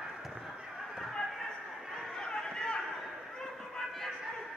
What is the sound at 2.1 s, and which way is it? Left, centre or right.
Run, centre.